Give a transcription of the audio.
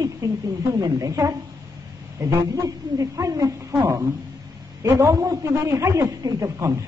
Things in human nature, as exist in the finest form, is almost the very highest state of consciousness.